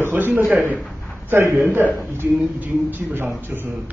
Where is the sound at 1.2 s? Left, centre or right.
Right.